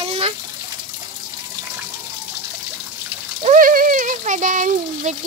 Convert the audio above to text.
Mah. Padahal.